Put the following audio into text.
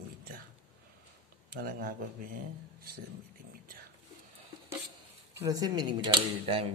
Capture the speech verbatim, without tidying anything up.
မီတာနောက်လည်းငါးခွက်ပြီးရင်ခြောက်မီလီမီတာအဲ့လိုခြောက်မီလီမီတာလေးတွေတိုင်း။